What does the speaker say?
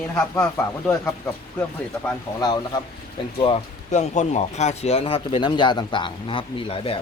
นี่นะครับก็ฝากไว้ด้วยครับกับเครื่องผลิตภัณฑ์ของเรานะครับ เป็นตัวเครื่องพ่นหมอกฆ่าเชื้อนะครับ จะเป็นน้ำยาต่างๆนะครับ มีหลายแบบ